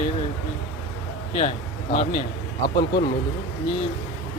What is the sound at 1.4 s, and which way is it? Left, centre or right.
Speech, left.